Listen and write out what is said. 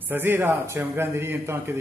Stasera c'è un grande rientro anche.